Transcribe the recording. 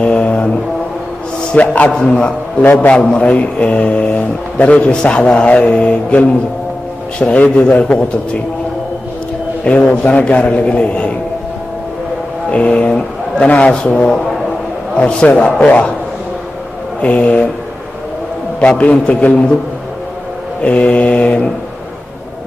Si cadna loo baalmaray dariiqii saxda ahaa ee Galmudug sharciyadeedu ay ku qotantay, iyadoo dana gaara laga leeyahay, danahaasoo horseed ah oo ah baabi'inta Galmudug.